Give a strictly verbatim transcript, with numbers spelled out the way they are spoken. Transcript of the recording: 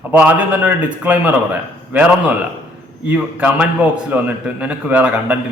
അപ്പോൾ ആദ്യം തന്നെ ഒരു ഡിസ്ക്ലൈമർ പറയാം, വേറൊന്നുമല്ല, ഈ കമന്റ് ബോക്സിൽ വന്നിട്ട് നിനക്ക് വേറെ കണ്ടന്റ്.